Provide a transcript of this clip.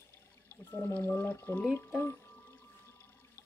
Y formamos la colita.